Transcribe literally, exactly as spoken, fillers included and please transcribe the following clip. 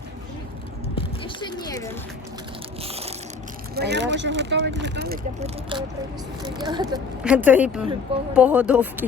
І ще не wiem. Бо я А я- можу готувати, готувати, а потім, коли прийду це діло, то То і погодовки.